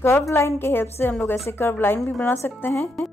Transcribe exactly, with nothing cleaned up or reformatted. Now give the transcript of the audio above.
Curve line के help से हम लोग ऐसे कर्व लाइन भी बना सकते हैं।